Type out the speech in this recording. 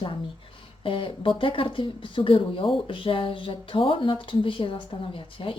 Bo te karty sugerują, że to, nad czym Wy się zastanawiacie.